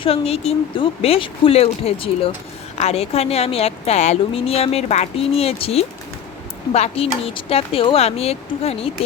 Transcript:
সঙ্গেই কিন্তু বেশ ফুলে উঠেছিল। আর এখানে আমি একটা অ্যালুমিনিয়ামের বাটি নিয়েছি। বাটির নিচটাতেও আমি একটুখানি।